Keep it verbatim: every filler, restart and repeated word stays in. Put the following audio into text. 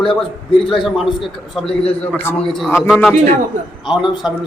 একবার বেরিয়ে চলে আসে, মানুষকে সব লেগে যাচ্ছে, সব খামো গেছে। আপনার নাম কি? আমার নাম সাবির।